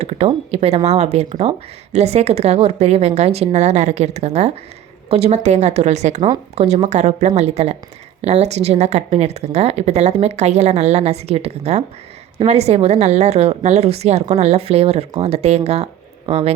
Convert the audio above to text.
இருக்கட்டும். இப்போ இதை மாவு அப்படியே இருக்கட்டும். இதில் சேர்க்கறதுக்காக ஒரு பெரிய வெங்காயம் சின்னதாக நறுக்கி எடுத்துக்கோங்க. கொஞ்சமாக தேங்காய் துருவல் சேர்க்கணும். கொஞ்சமாக கருவேப்பிலை, மல்லித்தழை நல்லா சின்ன சின்னதாக கட் பண்ணி எடுத்துக்கோங்க. இப்போ இது எல்லாத்தையுமே கையெல்லாம் நல்லா நசுக்கி விட்டுக்கோங்க. இந்த மாதிரி செய்யும்போது நல்லா ருசியாக இருக்கும், நல்லா ஃப்ளேவர் இருக்கும். அந்த தேங்காய்.